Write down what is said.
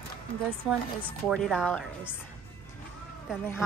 This one is $40. Then they have